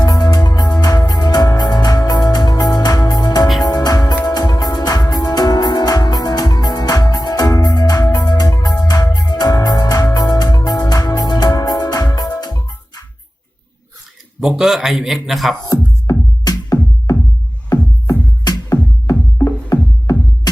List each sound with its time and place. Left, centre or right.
0.0 s music: left
14.4 s speech: centre
15.6 s music: left
18.4 s music: left